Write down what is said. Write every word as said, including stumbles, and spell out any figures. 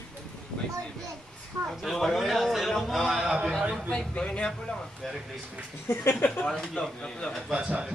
Sayo ka muna, sayo ka muna. Ah, happy Five. Gawin niya po lang ah. Merry Christmas. Tatlo, tatlo. Advance happy.